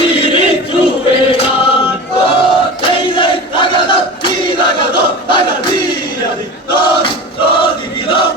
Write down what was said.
തിരിച്ചു വേഗാൻ. ഓ. തകതോ തകതീയതിത്തോ.